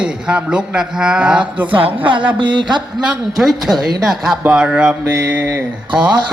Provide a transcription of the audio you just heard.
ห้ามลุกนะครับทุก สอง ท่านครับ บารมีครับนั่งเฉยๆนะครับ บารมี ขอ